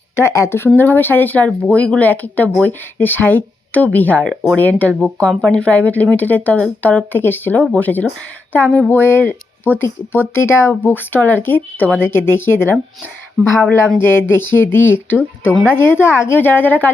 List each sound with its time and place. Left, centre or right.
0.2 s speech: left
0.8 s speech: left
14.0 s speech: left